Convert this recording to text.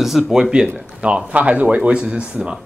是不会变的哦，它还是维持是4嘛。